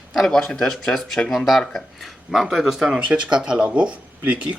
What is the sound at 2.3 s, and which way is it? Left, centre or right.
Speech, centre.